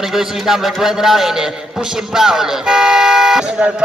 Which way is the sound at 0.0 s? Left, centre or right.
Centre.